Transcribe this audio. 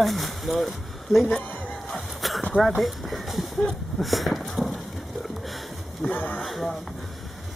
No. Leave it. Grab it.